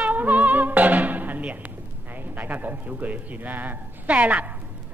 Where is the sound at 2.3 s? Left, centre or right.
Right.